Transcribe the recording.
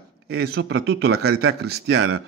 e soprattutto la carità cristiana.